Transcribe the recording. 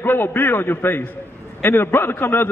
Grow a beard on your face. And then a brother come to us.